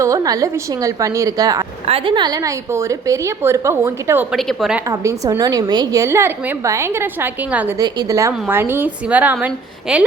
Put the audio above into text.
நல்ல விஷயங்கள் பண்ணியிருக்க, அதனால நான் இப்போ ஒரு பெரிய பொறுப்பை உன்கிட்ட ஒப்படைக்க போகிறேன் அப்படின்னு சொன்னோன்னே எல்லாருக்குமே பயங்கர ஷாக்கிங் ஆகுது. இதில் மணி, சிவராமன்.